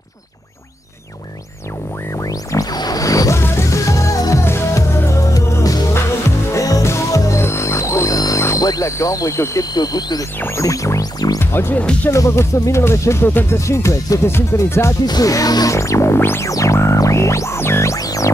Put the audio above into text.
Bois de la cambre et que quelques gouttes de... Oggi è il 19 agosto 1985, siete sintonizzati su...